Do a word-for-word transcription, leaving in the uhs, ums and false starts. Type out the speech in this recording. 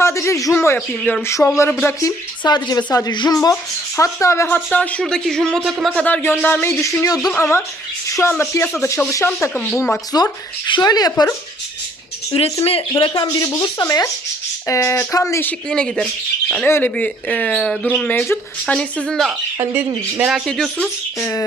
Sadece jumbo yapayım diyorum. Şovları bırakayım. Sadece ve sadece jumbo. Hatta ve hatta şuradaki jumbo takıma kadar göndermeyi düşünüyordum ama şu anda piyasada çalışan takım bulmak zor. Şöyle yaparım. Üretimi bırakan biri bulursam eğer e, kan değişikliğine giderim. Yani öyle bir e, durum mevcut. Hani sizin de hani dediğim gibi merak ediyorsunuz. E,